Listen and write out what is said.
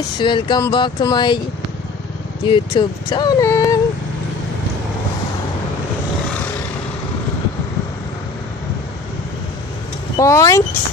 Welcome back to my YouTube channel. Point.